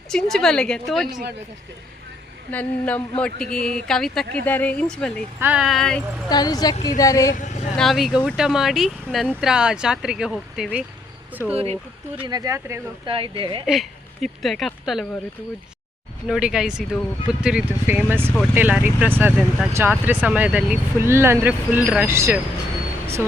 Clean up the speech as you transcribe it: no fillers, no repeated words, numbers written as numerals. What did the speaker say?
ಚಿಂಚು ಬಲೆಗೆ ತೋಜಿ. ನಮ್ಮೊಟ್ಟಿಗೆ ಕವಿತಕ್ಕಿದ್ದಾರೆ, ಇಂಚು ಬಲೆ. ಹಾಯ್. ತನುಜಕ್ಕಿದ್ದಾರೆ. ನಾವೀಗ ಊಟ ಮಾಡಿ ನಂತರ ಜಾತ್ರೆಗೆ ಹೋಗ್ತೇವೆ. ಸೊ ಪುತ್ತೂರಿನ ಜಾತ್ರೆಗೆ ಹೋಗ್ತಾ ಇದ್ದೇವೆ. ಇತ್ತೆ ಕತ್ತಲೆ ಬರುತ್ತು. ನೋಡಿ ಗೈಸ್, ಇದು ಪುತ್ತೂರಿದು ಫೇಮಸ್ ಹೋಟೆಲ್ ಹರಿಪ್ರಸಾದ್ ಅಂತ. ಜಾತ್ರೆ ಸಮಯದಲ್ಲಿ ಫುಲ್ ಅಂದರೆ full rush. So.